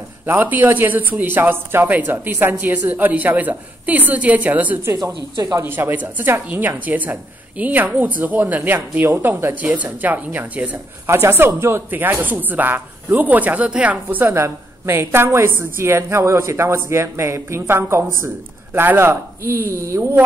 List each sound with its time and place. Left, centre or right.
0.3 s a woman's voice: right
4.9 s a woman's voice: right
5.7 s a woman's voice: right
11.1 s a woman's voice: right
14.3 s a woman's voice: right